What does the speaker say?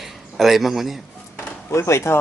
อะไรมั่งวะเนี่ย โอ้ยฝอยทอง